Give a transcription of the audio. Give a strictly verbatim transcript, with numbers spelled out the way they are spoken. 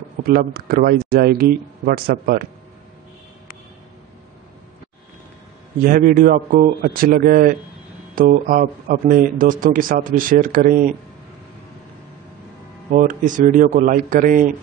उपलब्ध करवाई जाएगी व्हाट्सएप पर। यह वीडियो आपको अच्छी लगे तो आप अपने दोस्तों के साथ भी शेयर करें और इस वीडियो को लाइक करें।